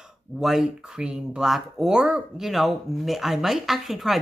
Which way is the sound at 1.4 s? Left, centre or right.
Centre.